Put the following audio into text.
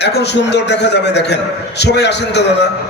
এখন সুন্দর দেখা যাবে, দেখেন সবাই আসেন তো দাদা।